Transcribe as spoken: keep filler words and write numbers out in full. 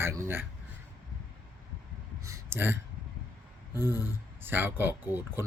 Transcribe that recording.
างหนึ่งอะนะ เออชาวเกาะกูดคน